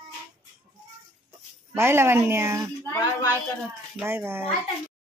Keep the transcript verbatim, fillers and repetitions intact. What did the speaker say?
Bye Lavanya, bye bye.